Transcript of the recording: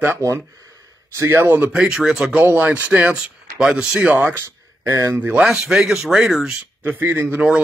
That one. Seattle and the Patriots, a goal line stance by the Seahawks, and the Las Vegas Raiders defeating the New Orleans.